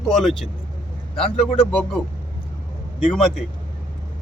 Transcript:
Coal వచ్చింది, దాంట్లో కూడా బొగ్గు దిగుమతి.